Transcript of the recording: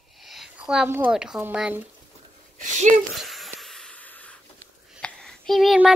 ความโหดของมัน พี่มีนมา